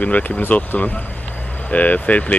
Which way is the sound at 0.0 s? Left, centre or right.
Left.